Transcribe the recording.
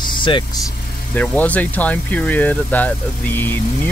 6. There was a time period that the